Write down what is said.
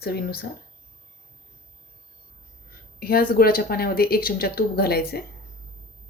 चवीनुसार. ह्याच गुळाच्या पाण्यामध्ये 1 चमचा तूप घालायचे.